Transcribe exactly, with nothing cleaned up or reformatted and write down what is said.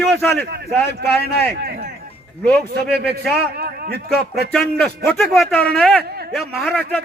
दिवस आले साहेब, काय नाही, लोकसभेपेक्षा इतकं प्रचंड स्फोटक वातावरण आहे या महाराष्ट्रात.